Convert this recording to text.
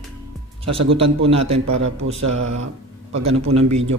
Sasagutan po natin para po sa pag ano po ng video.